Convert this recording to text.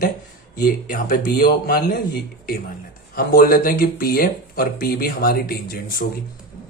ये यहाँ पे बी मान लें, ये ए मान लेते हैं। हम बोल देते हैं कि पी ए और पी बी हमारी टेंजेंट्स होगी।